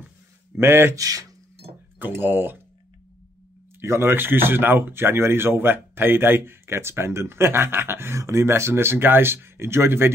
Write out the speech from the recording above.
Merch galore. You got no excuses now. January's over. Payday. Get spending. Only messing. Listen, guys, enjoy the video.